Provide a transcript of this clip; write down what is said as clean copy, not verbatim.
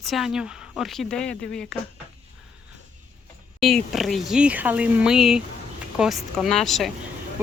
Цяню, орхідея, диви яка. І приїхали ми в Костко наше.